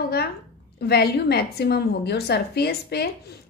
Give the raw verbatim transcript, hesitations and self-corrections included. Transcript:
होगा, value maximum होगी और सरफेस पे।